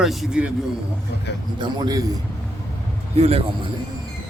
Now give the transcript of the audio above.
ရှိသေးတယ်ပြောမှာပေါ့။ ဟုတ်ကဲ့။ တန်ဖိုးလေးတွေမြို့လက်ကောင်ပါလေ။